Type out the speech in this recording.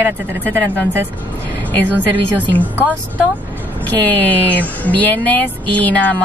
Etcétera, etcétera. Entonces es un servicio sin costo que vienes y nada más.